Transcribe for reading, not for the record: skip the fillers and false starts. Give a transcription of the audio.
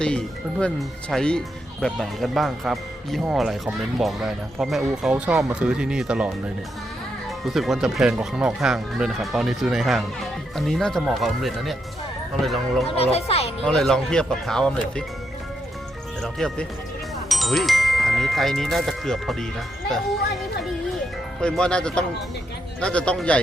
เพื่อนๆใช้แบบไหนกันบ้างครับ ยี่ห้ออะไรคอมเมนต์บอกได้นะ เพราะแม่อูเขาชอบมาซื้อที่นี่ตลอดเลยเนี่ย รู้สึกว่าจะแพงกว่าข้างนอกห้างด้วยนะครับตอนนี้ซื้อในห้าง อันนี้น่าจะเหมาะกับออมเล็ตนะเนี่ยออมเล็ตลองลอง เราเคยใส่อันนี้ เอาเลยลองเทียบกับเท้าออมเล็ตสิเดี๋ยวลองเทียบสิอุ้ยอันนี้ไซส์นี้น่าจะเกือบพอดีนะ แต่ แม่อูอันนี้พอดี เพิ่มว่าน่าจะต้องใหญ่